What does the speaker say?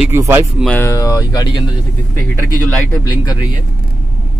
Q5 गाड़ी के अंदर जैसे देखते हैं हीटर की जो लाइट है ब्लिंक कर रही है।